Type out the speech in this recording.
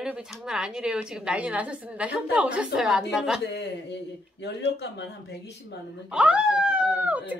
연료비 장난 아니래요. 지금 난리 나셨습니다. 현타 오셨어요, 안 나가. 예, 연료값만 한 120만 원 넘게. 아,